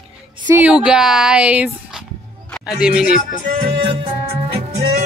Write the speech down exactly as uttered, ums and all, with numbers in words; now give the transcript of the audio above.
See you guys. Hadi mimi nipe.